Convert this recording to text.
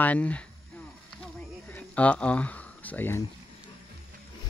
Oo. So ayan.